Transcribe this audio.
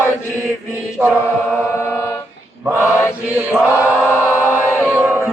Jificha maji hayo.